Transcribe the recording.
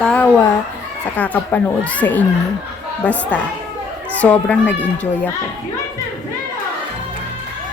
Tawa sa kakapanood sa inyo. Basta, sobrang nag-enjoy ako.